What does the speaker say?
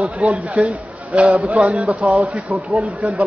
کۆنترۆڵی بکەین، بتوانین بە تەواوەتی کۆنترۆڵی بکەن.